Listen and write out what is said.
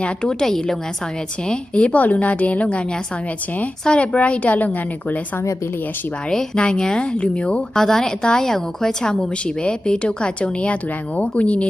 တိုးတက်ရေးလုပ်ငန်းဆောင်ရွက်ခြင်း၊အရေးပေါ်လူနာတင်လုပ်ငန်းများဆောင်ရွက်ခြင်းစတဲ့ပရဟိတလုပ်ငန်းတွေကိုလည်းဆောင်ရွက်ပေးလျက်ရှိပါတယ်။နိုင်ငံ၊လူမျိုး၊ဘာသာနဲ့အသားအရောင်ကိုခွဲခြားမှုမရှိဘဲဘေးဒုက္ခကြုံနေရသူတိုင်းကိုကူညီနေ